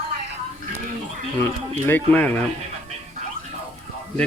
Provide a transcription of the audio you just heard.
เล็กมากนะครับ